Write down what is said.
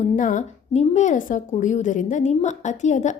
ಮುನ್ನ ನಿಂಬೆ ರಸ ಕುಡಿಯುವುದರಿಂದ ನಿಮ್ಮ ಅತಿಯಾದ